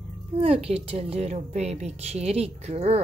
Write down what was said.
Look at the little baby kitty girl.